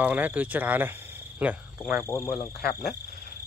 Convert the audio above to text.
ងណាគឺច្រើនណាស់ណាពុកម៉ែបងប្អូនមើលលង្ខាប់ណា។